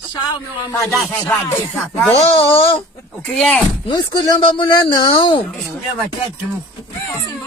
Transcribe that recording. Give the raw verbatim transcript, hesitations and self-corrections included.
Tchau, meu amor. Pra dar essa vadia safada. Vó! O que é? Não esculhamba a mulher, não. Esculhamba até tu.